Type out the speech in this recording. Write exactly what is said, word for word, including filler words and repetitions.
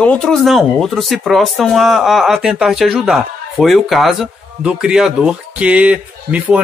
Outros não, outros se prostam a, a, a tentar te ajudar. Foi o caso do criador que me forneceu.